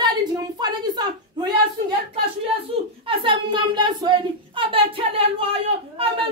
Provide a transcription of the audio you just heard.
Ndingamfanekisa noYesu ngeli xesha uYesu esemnqamlezweni abethelelwayo.